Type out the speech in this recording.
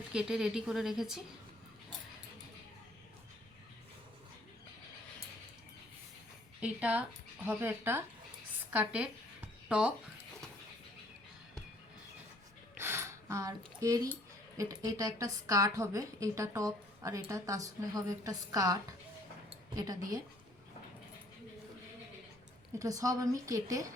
কেটে রেডি করে রেখেছি। এটা হবে একটা স্কার্টের টপ, আর এরই এটা একটা স্কার্ট হবে, এটা টপ আর এটা তার সঙ্গে হবে একটা স্কার্ট। এটা দিয়ে এটা সব আমি কেটে।